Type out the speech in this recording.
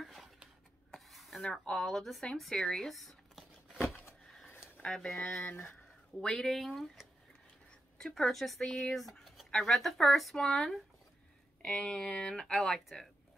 And they're all of the same series. I've been waiting to purchase these. I read the first one and I liked it.